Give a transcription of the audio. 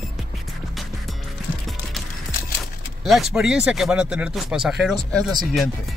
La experiencia que van a tener tus pasajeros es la siguiente.